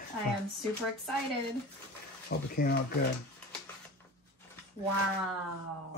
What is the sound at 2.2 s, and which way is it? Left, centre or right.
Speech, left.